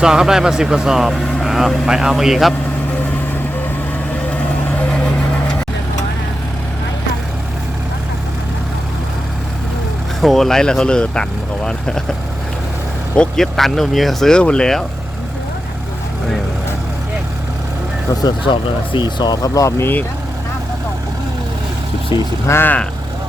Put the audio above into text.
สอบครับได้มา10กระสอบเอาไปเอามาอีกครับ โอ้ไลท์แล้วเขาเลยตันเขาว่านะ6-7 ตันมีซื้อหมดแล้ว เออ เขาเสือสอบเลย4 สอบครับรอบนี้14 15